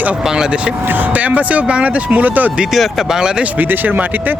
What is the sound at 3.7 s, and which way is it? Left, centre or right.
Speech, right.